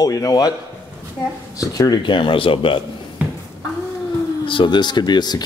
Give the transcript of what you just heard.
Oh, you know what? Yeah. Security cameras, I'll bet. So this could be a security.